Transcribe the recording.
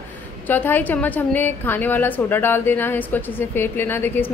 चौथाई चम्मच हमने खाने वाला सोडा डाल देना है। इसको अच्छे से फेंट लेना है। देखिए इसमें।